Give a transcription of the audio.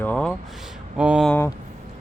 어.